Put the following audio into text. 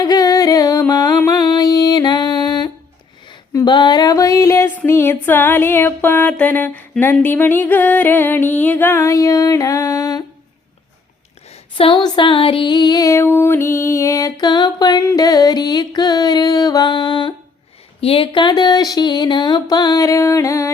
घर मामायना. 12 बैलेसनी चाले पातन, नंदीमणी घरणी गायना. संसारी येऊनी एक पंढरी करवा, एकादशीन पारण.